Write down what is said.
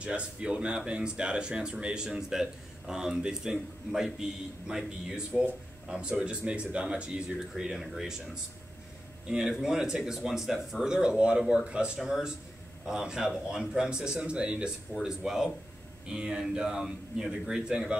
Suggest field mappings, data transformations that they think might be useful. So it just makes it that much easier to create integrations. And if we want to take this one step further, a lot of our customers have on-prem systems that they need to support as well. And the great thing about